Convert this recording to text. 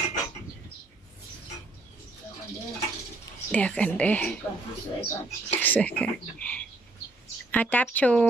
เดี๋ยวก่อนเด้อ ก่อน สวยก่อน สวยก่อน เอาจับโชว์